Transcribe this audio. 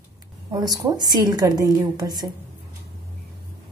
और उसको सील कर देंगे ऊपर से।